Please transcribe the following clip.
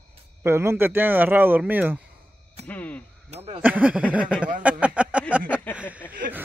Pero nunca te han agarrado dormido. No, hombre, o sea, me quieran robar, dormido.